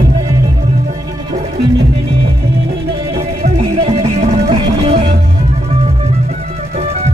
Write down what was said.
(no speech)